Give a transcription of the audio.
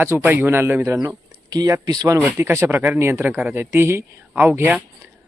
हाच उपाय घेऊन आलो मित्रांनो, की या पिसवांवरती कशा प्रकारे नियंत्रण करायचं आहे, तेही अवघ्या.